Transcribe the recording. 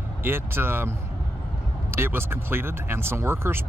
It was completed, and some workers